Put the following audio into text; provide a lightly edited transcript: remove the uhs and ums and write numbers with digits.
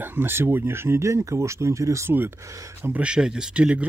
На сегодняшний день, кого что интересует, обращайтесь в Telegram.